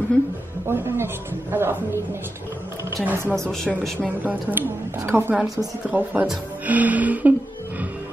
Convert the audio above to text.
Unten nicht. Also auf dem Lid nicht. Jenny ist immer so schön geschminkt, Leute. Ich kaufe mir alles, was sie drauf hat.